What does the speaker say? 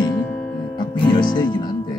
박빙 열세이긴 한데.